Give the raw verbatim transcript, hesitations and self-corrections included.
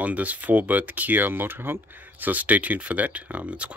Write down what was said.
On this four berth Kia motorhome. So stay tuned for that. Um, it's quite